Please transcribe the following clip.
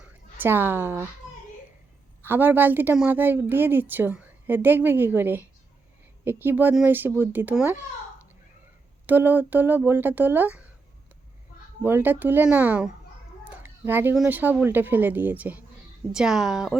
যা, আবার বালতিটা মাথায় দিয়ে দিচ্ছ, দেখবে কি করে? এ কি বদমাইশি বুদ্ধি তোমার! তোলো তোলো, বলটা তোলো, বলটা তুলে নাও। গাড়িগুলো সব উল্টে ফেলে দিয়েছে। যা।